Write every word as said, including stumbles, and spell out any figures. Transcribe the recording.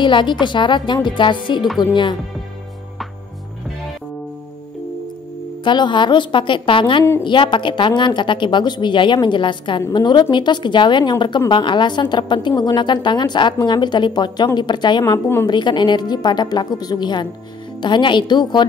Lagi ke syarat yang dikasih dukunnya. Kalau harus pakai tangan, ya pakai tangan, kata Ki Bagus Wijaya menjelaskan. Menurut mitos kejawen yang berkembang, alasan terpenting menggunakan tangan saat mengambil tali pocong dipercaya mampu memberikan energi pada pelaku pesugihan. Tak hanya itu,